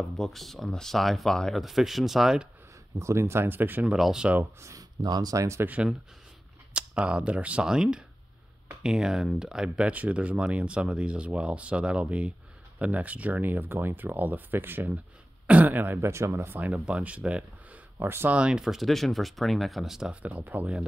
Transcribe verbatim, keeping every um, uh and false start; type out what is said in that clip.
Of books on the sci-fi or the fiction side, including science fiction, but also non-science fiction, uh, that are signed. And I bet you there's money in some of these as well. So that'll be the next journey of going through all the fiction. And I bet you I'm gonna find a bunch that are signed, first edition, first printing, that kind of stuff that I'll probably end